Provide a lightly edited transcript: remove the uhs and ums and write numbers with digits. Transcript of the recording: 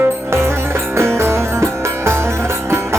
(no speech)